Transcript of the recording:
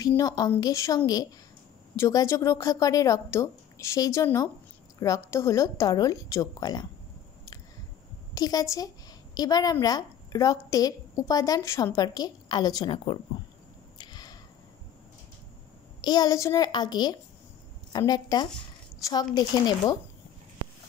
বিভিন্ন অঙ্গের সঙ্গে যোগাযোগ রক্ষা করে রক্ত, সেই জন্য রক্ত হলো তরল যোগকলা। ঠিক আছে, এবার আমরা রক্তের উপাদান সম্পর্কে আলোচনা করব। এই আলোচনার আগে আমরা একটা ছক দেখে নেব।